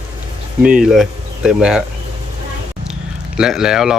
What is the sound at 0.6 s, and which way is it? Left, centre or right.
Speech, centre.